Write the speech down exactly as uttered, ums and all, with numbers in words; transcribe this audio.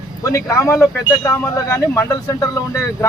కొన్ని గ్రామాల్లో, పెద్ద గ్రామాల్లో కానీ, మండల సెంటర్లో ఉండే గ్రామాల్లో.